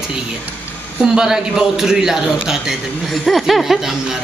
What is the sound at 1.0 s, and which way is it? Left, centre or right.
A man's voice, centre.